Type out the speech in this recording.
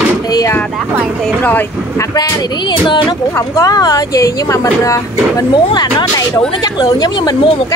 Thì đã hoàn thiện rồi. Thật ra thì nitơ nó cũng không có gì, nhưng mà mình muốn là nó đầy đủ, nó chất lượng, giống như mình mua một cái.